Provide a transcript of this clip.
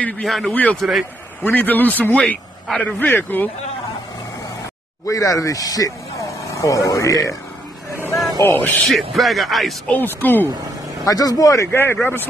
Behind the wheel today. We need to lose some weight out of the vehicle. Weight out of this shit. Oh, yeah. Oh, shit. Bag of ice. Old school. I just bought it. Go ahead, grab a slice.